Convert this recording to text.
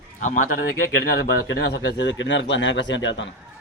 ಆ ಮಾತಾಡೋದಕ್ಕೆ ಕೆಡಿನಾರ್ ಕೆಡಿನಾರ್ ನ್ಯಾಯ ಅಂತ ಹೇಳ್ತಾನೆ.